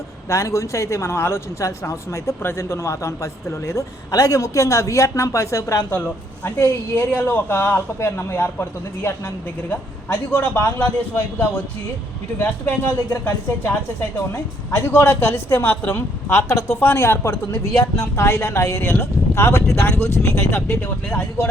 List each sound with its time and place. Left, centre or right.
0.3 s a man's voice: left
6.9 s a man's voice: left
16.5 s a man's voice: left; by 21.2 s centre